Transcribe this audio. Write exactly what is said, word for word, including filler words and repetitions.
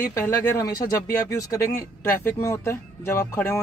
ये पहला गियर हमेशा जब भी आप यूज़ करेंगे ट्रैफिक में होता है, जब आप खड़े हुए।